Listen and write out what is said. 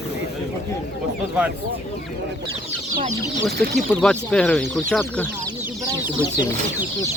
По 120. Ось такі по 25 гривень курчатка інкубаційні.